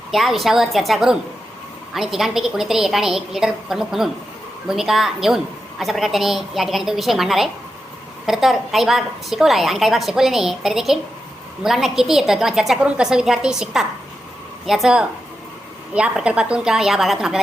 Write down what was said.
त्या विषयावर चर्चा करून आणि तिघांपैकी कोणीतरी एकाने एक लीडर प्रमुख म्हणून भूमिका घेऊन अशा प्रकारे त्याने या ठिकाणी तो विषय मांडणार आहे. खरं तर काही भाग शिकवला आहे आणि काही भाग शिकवले नाही आहे, तरी देखील मुलांना किती येतं किंवा चर्चा करून कसं विद्यार्थी शिकतात याचं या प्रकल्पातून किंवा या भागातून आपल्याला.